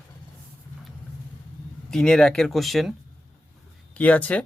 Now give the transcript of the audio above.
3-এর 1-এর question কি আছে?